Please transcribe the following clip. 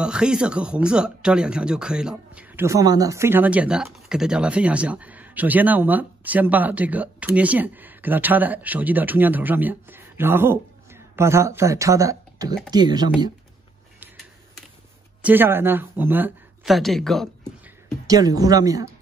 黑色和红色这两条就可以了。这个方法呢非常的简单，给大家来分享一下。首先呢，我们先把这个充电线给它插在手机的充电头上面，然后把它再插在这个电源上面。接下来呢，我们在这个电水壶上面。